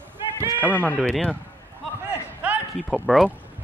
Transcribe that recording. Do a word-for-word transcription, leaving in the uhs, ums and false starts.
What's cameraman doing here? Keep up, bro.